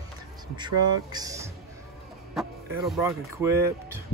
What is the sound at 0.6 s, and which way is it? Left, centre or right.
Speech, centre.